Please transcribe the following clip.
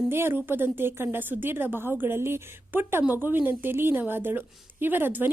ತಂದೆಯ ರೂಪದಂತೆ ಕಂಡ ಸುದೀರ್ಘ ಬಾಹುಗಳಲ್ಲಿ ಪುಟ್ಟ ಮಗುವಿನಂತೆ ಲೀನವಾದಳು. ಇವರ ಧ್ವನಿ.